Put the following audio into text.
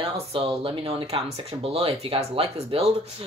So let me know in the comment section below if you guys like this build.